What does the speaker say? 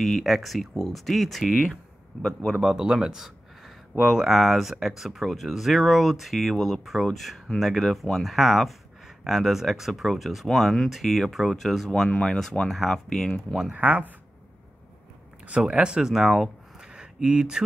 Dx equals dt, but what about the limits? Well, as x approaches 0, t will approach negative 1/2, and as x approaches 1, t approaches 1 minus 1/2 being 1/2. So s is now e to